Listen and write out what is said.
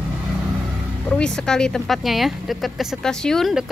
Perwis sekali tempatnya ya, dekat ke stasiun, dekat.